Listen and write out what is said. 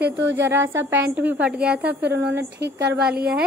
तो ज़रा सा पैंट भी फट गया था, फिर उन्होंने ठीक करवा लिया है।